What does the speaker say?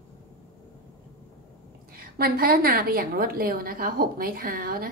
มันพัฒนาไปอย่างรวดเร็วนะคะ 6 ไม้เท้านะ